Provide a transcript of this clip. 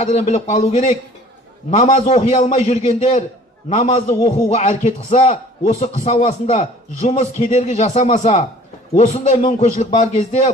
Қадірін біліп қалу керек. Намаз оқи алмай жүргендер намазды оқуға әрекет қылса, осы қыс ауасында жұмыс кедергі жасамаса, осындай мүмкіншілік бар кезде.